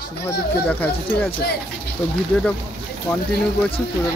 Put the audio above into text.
শুভদীপকে দেখাচ্ছি, ঠিক আছে? তো ভিডিওটা কন্টিনিউ করছি পুরো।